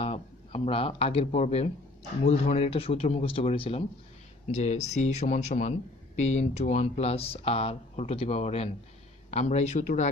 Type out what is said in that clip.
আমরা আগের পর্বে মূলধনের একটা সূত্র মুখস্থ করেছিলাম যে সি সমান সমান P into one plus R whole to the power N। আমরা এই সূত্রটা।